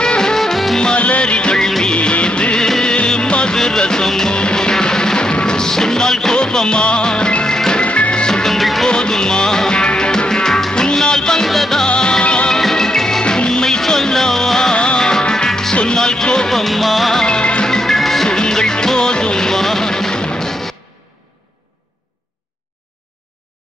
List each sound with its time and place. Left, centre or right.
0.0 s music: centre
0.9 s music: left
2.0 s music of bollywood: left
2.8 s music: left
3.5 s music: centre
7.8 s music: left
8.5 s music: centre
8.8 s music: centre
11.9 s music: left
12.5 s music: centre
16.4 s music: centre
17.2 s music: left
17.6 s music: centre